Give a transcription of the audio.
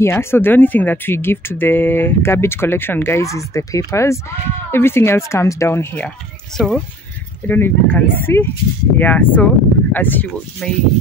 Here. So the only thing that we give to the garbage collection guys is the papers. Everything else comes down here. So I don't know if you can see. Yeah, so as you may